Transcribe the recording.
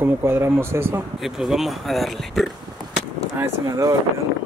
Cómo cuadramos eso. Y pues vamos a darle. Ay, se me andaba olvidando.